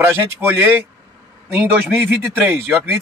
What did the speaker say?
Para a gente colher em 2023. Eu acredito.